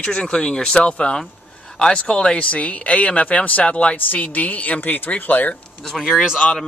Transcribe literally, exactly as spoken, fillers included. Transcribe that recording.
Features including your cell phone, ice cold A C, A M F M, satellite C D, M P three player. This one here is automatic.